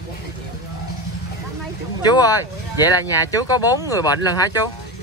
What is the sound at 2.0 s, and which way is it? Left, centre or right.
Speech, centre.